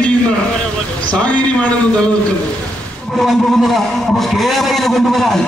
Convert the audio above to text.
ചെയ്യുന്ന സാഹചര്യമാണെന്ന് നിലനിൽക്കുന്നത്. പോകുന്നത്. അപ്പൊ കേരളയിൽ കൊണ്ടുവരാൻ.